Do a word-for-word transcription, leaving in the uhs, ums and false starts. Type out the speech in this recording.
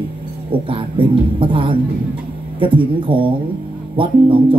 โอกาสเป็นประธาน กฐินของวัดหนองจ